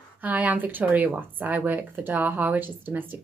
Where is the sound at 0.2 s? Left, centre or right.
Right.